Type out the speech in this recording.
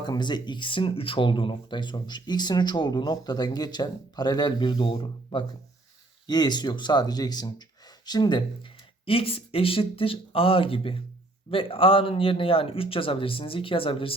Bakın bize x'in 3 olduğu noktayı sormuş. X'in 3 olduğu noktadan geçen paralel bir doğru. Bakın y'si yok, sadece x'in 3. Şimdi x eşittir a gibi ve a'nın yerine yani 3 yazabilirsiniz, 2 yazabilirsiniz.